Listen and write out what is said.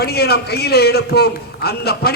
பணியை நாம் கையிலே எடுப்போம். அந்த பணி.